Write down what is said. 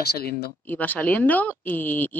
Saliendo. Y va saliendo y